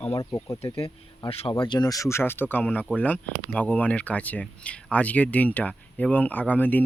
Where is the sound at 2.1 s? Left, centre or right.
Left.